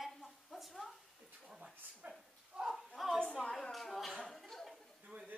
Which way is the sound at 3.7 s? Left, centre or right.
Centre.